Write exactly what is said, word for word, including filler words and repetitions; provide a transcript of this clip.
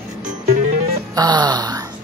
Ah.